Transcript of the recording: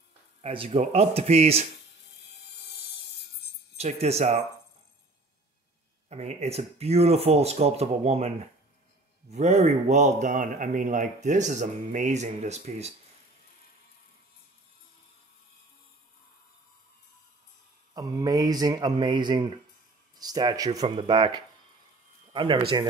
As you go up the piece, check this out. I mean, it's a beautiful sculpt of a woman. Very well done. I mean, like, this is amazing, this piece. Amazing, amazing statue from the back. I've never seen